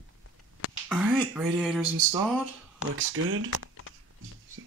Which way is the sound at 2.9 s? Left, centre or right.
Right.